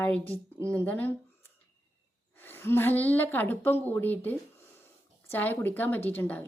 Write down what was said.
എന്താണ് നല്ല കടുപ്പം കൂടിയിട്ട് ചായ കുടിക്കാൻ പറ്റിയിട്ടുണ്ടാവില്ല.